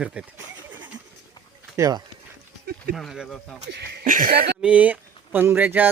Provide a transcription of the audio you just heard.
फिरतात तेव्हा आम्ही पनबऱ्याच्या.